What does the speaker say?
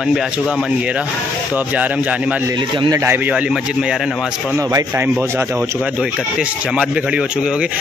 अमन भी आ चुका, अमन ये रहा। तो अब जा रहे हैं हम जाने माल ले लेते हैं। हमने 2:30 बजे वाली मस्जिद में जा रहे हैं नमाज़ पढ़ना। और भाई टाइम बहुत ज़्यादा हो चुका है, 2:31, जमात भी खड़ी हो चुकी होगी।